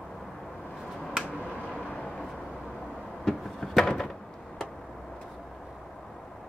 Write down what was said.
(no speech)